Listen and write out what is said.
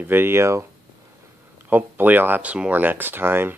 Video. Hopefully I'll have some more next time.